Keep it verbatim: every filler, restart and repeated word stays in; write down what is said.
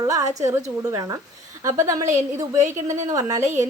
ആ ചെറു ചൂട് വേണം. അപ്പോൾ നമ്മൾ ഇത് ഉപയോഗിക്കേണ്ടതെന്ന് പറഞ്ഞാൽ.